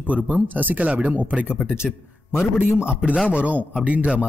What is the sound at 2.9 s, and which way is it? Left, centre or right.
Speech, right.